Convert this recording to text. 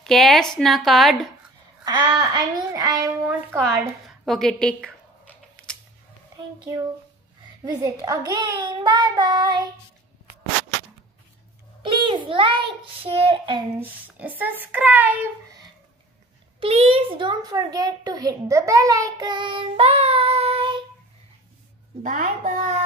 Cash na card? I mean, I want card. Okay, take. Thank you. Visit again. Bye bye. Please like, share and subscribe. Please don't forget to hit the bell icon. Bye. Bye bye.